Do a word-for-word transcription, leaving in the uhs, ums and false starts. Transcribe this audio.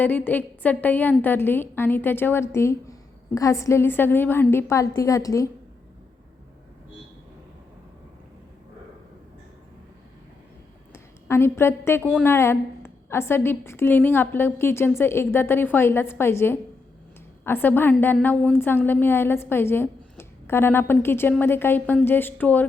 तरीत एक चटई अंतरली आणि त्याच्यावरती घासलेली सगळी भांडी पालती घातली. आणि प्रत्येक उन्हाळ्यात असं डीप क्लिनिंग आपलं किचनचं एकदा तरी व्हायलाच पाहिजे. असं भांड्यांना ऊन चांगलं मिळायलाच पाहिजे, कारण आपण किचनमध्ये काही पण जे स्टोअर.